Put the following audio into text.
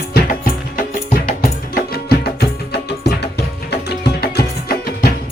(no speech)